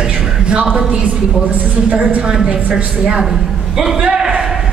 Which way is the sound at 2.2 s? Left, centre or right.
Centre.